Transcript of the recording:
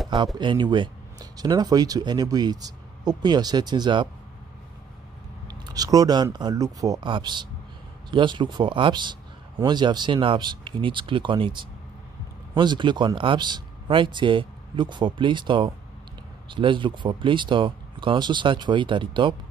app anywhere. So in order for you to enable it, open your settings app, scroll down and look for apps. So just look for apps, and once you have seen apps, you need to click on it. Once you click on apps, right here, look for Play Store. So let's look for Play Store. You can also search for it at the top.